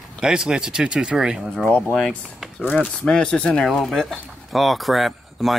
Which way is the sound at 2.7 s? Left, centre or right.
Centre.